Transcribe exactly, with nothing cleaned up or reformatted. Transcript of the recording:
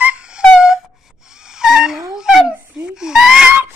Lovely singing.